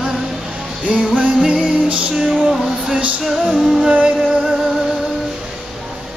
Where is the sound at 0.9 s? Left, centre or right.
Right.